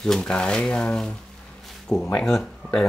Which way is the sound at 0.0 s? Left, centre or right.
Centre.